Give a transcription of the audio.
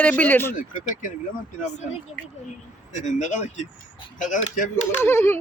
Verebilir. Köpek yani bilemem ki ne yapacağım. Gibi görünüyor. Ne kadar kebir olabilir.